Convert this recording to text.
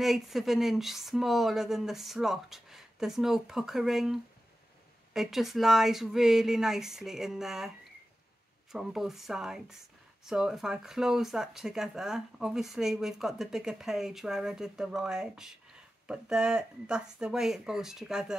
Eighth of an inch smaller than the slot. There's no puckering. It just lies really nicely in there from both sides. So if I close that together, obviously we've got the bigger page where I did the raw edge, but there, that's the way it goes together.